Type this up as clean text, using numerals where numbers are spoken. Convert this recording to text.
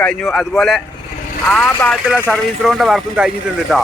കഴിഞ്ഞു. അതുപോലെ ആ ഭാഗത്തുള്ള സർവീസ് റോഡിന്റെ വർക്കും കഴിഞ്ഞിട്ടുണ്ട് കേട്ടോ.